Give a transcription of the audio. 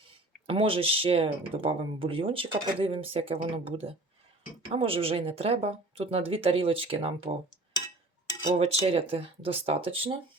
Може, ще додамо бульйончика, подивимося, яке воно буде. А може, вже й не треба. Тут на дві тарілочки нам повечеряти достатньо.